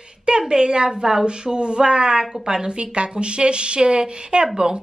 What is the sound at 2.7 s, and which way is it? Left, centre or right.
A woman's voice, right.